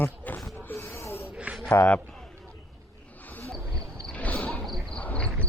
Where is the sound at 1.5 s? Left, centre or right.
Right.